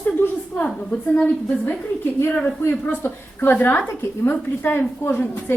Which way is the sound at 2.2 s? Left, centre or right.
Left.